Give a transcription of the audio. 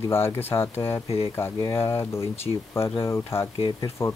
दीवार के साथ है, फिर एक आगे है, 2 इंची ऊपर उठा के फिर 4।